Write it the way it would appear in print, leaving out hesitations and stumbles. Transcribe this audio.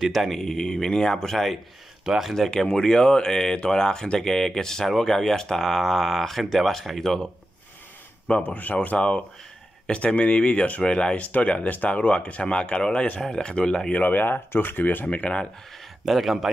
Titanic. Y venía pues ahí toda la gente que murió, toda la gente que se salvó, que había hasta gente vasca y todo. Bueno, pues os ha gustado este mini vídeo sobre la historia de esta grúa que se llama Carola. Ya sabéis, dejad un like y lo veáis, suscribiros a mi canal, dale a la campanita.